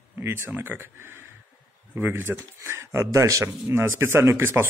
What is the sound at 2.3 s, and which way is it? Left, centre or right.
Speech, centre.